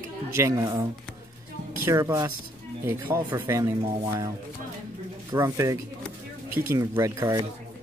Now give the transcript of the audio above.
Jangmo-O, Karrablast, a Call for Family Mawile, Grumpig, Peeking Red Card,